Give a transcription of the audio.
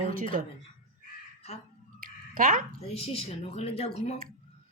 উচিত। খাবে না। খা। খা। এসিস কেন? ওখানে যা ঘুমাও।